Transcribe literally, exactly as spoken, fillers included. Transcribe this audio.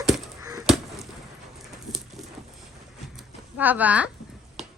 বাবা।